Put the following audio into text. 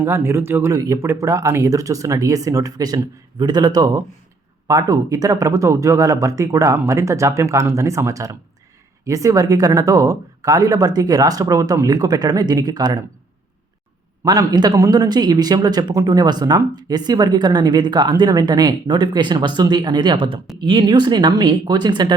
నిరుద్యోగులు ఎప్పుడెప్పుడా అని ఎదురుచూస్తున్న డిఎస్సి నోటిఫికేషన్ విడుదలతో పాటు ఇతర ప్రభుత్వ ఉద్యోగాల భర్తీ కూడా మరింత జాప్యం కానుందని సమాచారం. ఎస్సీ వర్గీకరణతో ఖాళీల భర్తీకి రాష్ట్ర ప్రభుత్వం లింకు పెట్టడమే దీనికి కారణం. మనం ఇంతకు ముందు నుంచి ఈ విషయంలో చెప్పుకుంటూనే వస్తున్నాం. ఎస్సీ వర్గీకరణ నివేదిక అందిన వెంటనే నోటిఫికేషన్ వస్తుంది అనేది అబద్ధం. ఈ న్యూస్ని నమ్మి కోచింగ్ సెంటర్.